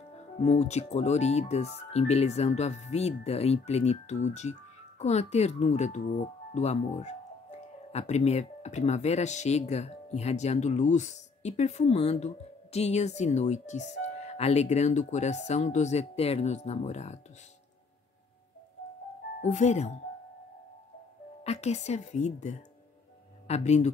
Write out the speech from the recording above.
Multicoloridas, embelezando a vida em plenitude com a ternura do amor. A primavera chega, irradiando luz e perfumando dias e noites, alegrando o coração dos eternos namorados. O verão aquece a vida, abrindo